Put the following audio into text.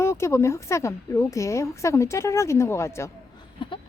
이렇게 보면 흑사금, 이렇게 흑사금이 쫘라락 있는 것 같죠?